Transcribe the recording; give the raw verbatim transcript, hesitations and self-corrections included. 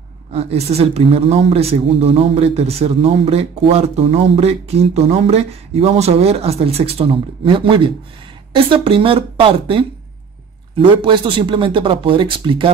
Este es el primer nombre, segundo nombre, tercer nombre, cuarto nombre, quinto nombre y vamos a ver hasta el sexto nombre. Muy bien. Esta primer parte lo he puesto simplemente para poder explicar.